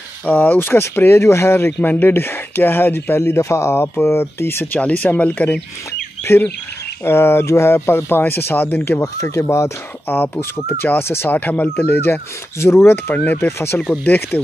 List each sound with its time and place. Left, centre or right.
0.2 s speech: left
1.8 s speech: left
4.7 s speech: centre
6.2 s speech: left
9.0 s speech: left
10.1 s speech: left
13.5 s speech: left
14.0 s speech: left